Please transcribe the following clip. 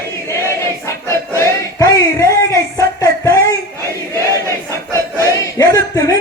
கை ரேகை சட்டத்தை எதிர்த்து.